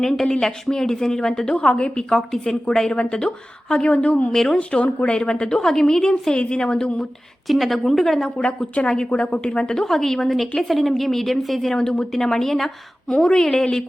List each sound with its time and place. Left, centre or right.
0.0 s a woman's voice: centre
3.9 s a woman's voice: left
4.3 s a woman's voice: centre
4.5 s a woman's voice: left; by 6.1 s centre
6.3 s a woman's voice: left
7.4 s speech: centre
8.4 s a woman's voice: left
8.9 s a woman's voice: centre
9.8 s a woman's voice: centre
11.7 s a woman's voice: centre